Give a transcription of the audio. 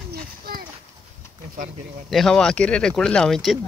ދެން ހަވާ ކިރޭ ކުޅެލާ މި ޗިއް.